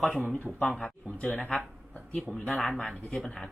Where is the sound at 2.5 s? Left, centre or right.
Centre.